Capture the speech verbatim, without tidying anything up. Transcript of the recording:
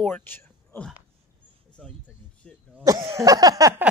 Porch. It's like you taking shit, dog.